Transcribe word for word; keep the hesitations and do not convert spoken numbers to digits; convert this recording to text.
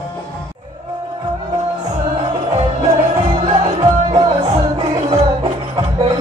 Oynasın, eller diller kaynasın diller.